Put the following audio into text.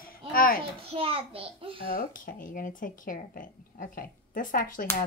And All right. Take care of it. Okay, you're going to take care of it. Okay. This actually has